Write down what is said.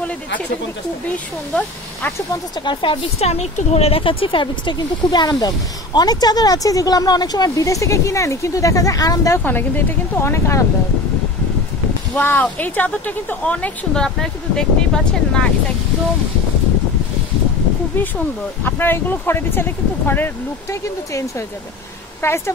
বলে দিচ্ছি, এটা কিন্তু খুবই সুন্দর, 850 টাকা। আর ফ্যাব্রিক্সটা আমি একটু ধরে দেখাচ্ছি, ফ্যাব্রিক্সটা কিন্তু খুবই আরামদায়ক। অনেক চাদর আছে যেগুলো আমরা অনেক সময় বিদেশ থেকে কিনে আনি, কিন্তু দেখা যায় আরামদায়ক হয় না, কিন্তু এটা কিন্তু অনেক আরামদায়ক। ওয়াও, এই চাদরটা কিন্তু অনেক সুন্দর, আপনারা কিন্তু দেখতেই পাচ্ছেন, নাইস, একদম খুবই সুন্দর। আপনারা এগুলো ঘরে বিছালে কিন্তু ঘরের লুকটাই কিন্তু চেঞ্জ হয়ে যাবে। প্রাইসটা।